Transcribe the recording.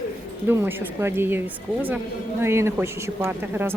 Думаю, що в складі є віскоза, але я її не хочу чіпати разом.